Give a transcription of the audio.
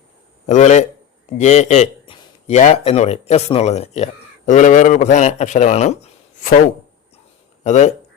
അതുപോലെ JA യ എന്ന് പറയും, എസ് എന്നുള്ളതിന് യ. അതുപോലെ വേറൊരു പ്രധാന അക്ഷരമാണ് ഫൗ. അത്.